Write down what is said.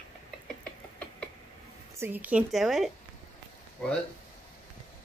So you can't do it? What?